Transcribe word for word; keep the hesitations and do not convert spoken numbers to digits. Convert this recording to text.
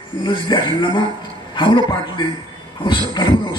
नजिक खण्डमा हाम्रो पार्टीले हाम्रो गठबन्धन।